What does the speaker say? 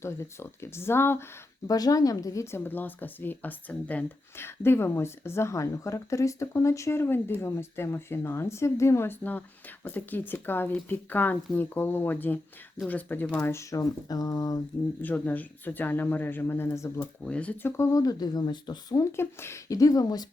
100%. За бажанням дивіться, будь ласка, свій асцендент. Дивимось загальну характеристику на червень, дивимось тему фінансів, дивимось на отакі цікаві пікантні колоді. Дуже сподіваюся, що жодна соціальна мережа мене не заблокує за цю колоду. Дивимось стосунки і дивимось.